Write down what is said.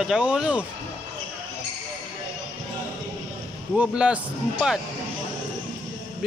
Jauh tu. 12-4.